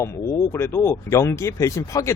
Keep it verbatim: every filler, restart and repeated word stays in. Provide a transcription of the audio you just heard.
오, 그래도 연기, 배신, 파괴.